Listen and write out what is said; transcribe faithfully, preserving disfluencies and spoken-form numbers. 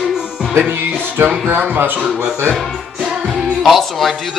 Then you use stone ground mustard with it. Also, I do